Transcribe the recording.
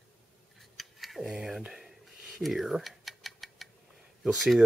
And here, you'll see